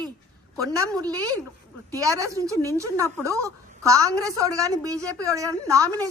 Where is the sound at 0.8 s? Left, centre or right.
Centre.